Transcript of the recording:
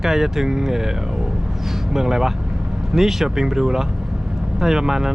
ใกล้จะถึง เมืองอะไรวะ Nyköpingsbro เหรอ น่าจะประมาณนั้น.